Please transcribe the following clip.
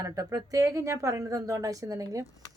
കേട്ടോ. പ്രത്യേകം ഞാൻ പറയുന്നത് എന്തുകൊണ്ടാണെന്ന് വെച്ചിട്ടുണ്ടെങ്കിൽ